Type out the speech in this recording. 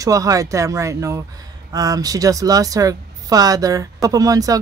Through a hard time right now. She just lost her father a couple months ago.